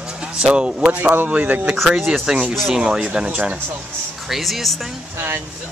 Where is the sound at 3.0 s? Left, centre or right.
Right.